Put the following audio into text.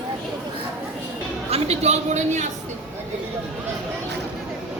আমি তো জল ভরে নিয়ে আসছি।